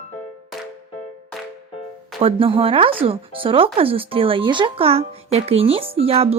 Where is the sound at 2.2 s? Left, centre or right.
Right.